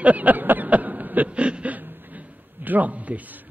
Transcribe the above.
Drop this.